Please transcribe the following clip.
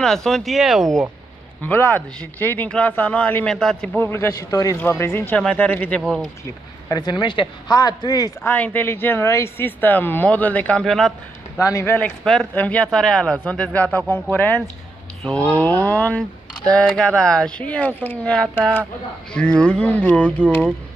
Sunt eu, Vlad, și cei din clasa noua Alimentație Publică și Turism. Vă prezint cel mai tare videoclip, care se numește Hot Wheels Intelligent Race System, modul de campionat la nivel expert în viața reală. Sunteți gata, concurenți? Sunt gata! Și eu sunt gata! Și eu sunt gata!